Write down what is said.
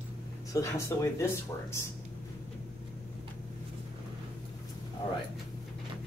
So that's the way this works. All right.